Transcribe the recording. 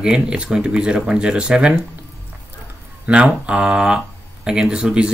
Again, it's going to be 0.07. Now again this will be